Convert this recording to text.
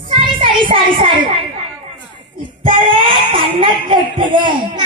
Sorry sorry sorry sorry. இப்பவே கண்ணை கட்டுதே.